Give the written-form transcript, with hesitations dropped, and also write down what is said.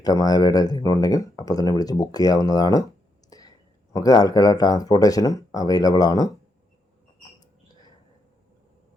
ഇഷ്ടമായ ബേഡ് എന്തെങ്കിലും ഉണ്ടെങ്കിൽ അപ്പോൾ തന്നെ വിളിച്ച് ബുക്ക് ചെയ്യാവുന്നതാണ്. നമുക്ക് ആൾക്കാരുടെ ട്രാൻസ്പോർട്ടേഷനും അവൈലബിൾ ആണ്.